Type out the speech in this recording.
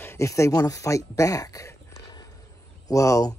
If they want to fight back. Well,